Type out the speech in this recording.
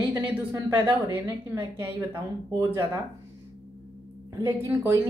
इतने दुश्मन पैदा हो रहे हैं ना कि मैं क्या ही बताऊं, बहुत ज़्यादा। लेकिन कोई नहीं।